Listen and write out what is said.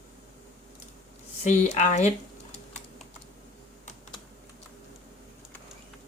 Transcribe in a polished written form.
CRH.